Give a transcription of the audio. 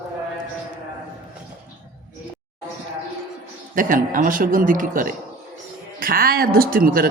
দেখেন আমার সুগন্ধি কি করে, খায় আর দুষ্টুমি করে।